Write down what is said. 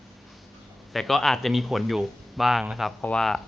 แต่ก็อาจจะมีผลอยู่บ้างนะครับ เพราะว่า